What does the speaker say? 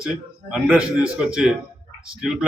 Unrest తీసుకొచ్చి steel.